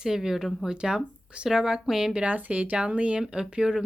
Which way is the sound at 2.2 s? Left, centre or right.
Right.